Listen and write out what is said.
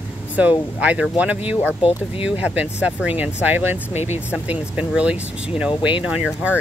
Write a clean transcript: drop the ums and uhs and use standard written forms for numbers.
So either one of you or both of you have been suffering in silence. Maybe something's been really, you know, weighing on your heart.